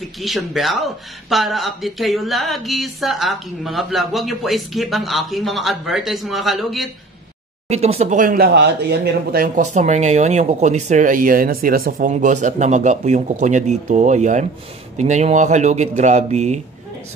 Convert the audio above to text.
Notification bell para update kayo lagi sa aking mga vlog. Huwag niyo po skip ang aking mga advertise, mga kalugit. Kamusta po kayong lahat? Ayan, meron po tayong customer ngayon. Yung kuko ni sir, ayan, nasira sa fungus at namaga po yung kuko niya dito. Ayan. Tingnan niyo, mga kalugit, grabe.